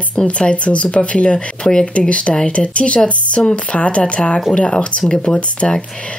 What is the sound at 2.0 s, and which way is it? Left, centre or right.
Speech, left.